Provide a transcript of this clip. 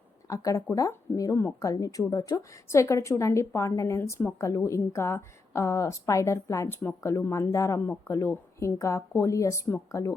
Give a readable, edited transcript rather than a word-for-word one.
అక్కడ కూడా మీరు మొక్కల్ని చూడొచ్చు. సో ఇక్కడ చూడండి, పాండనెన్స్ మొక్కలు, ఇంకా స్పైడర్ ప్లాంట్స్ మొక్కలు, మందారం మొక్కలు, ఇంకా కోలియస్ మొక్కలు.